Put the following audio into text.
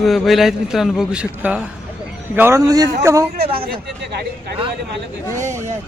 बैल आहेत मित्रांनो, बघू शकता. गावरानमध्ये येतात का भाऊ?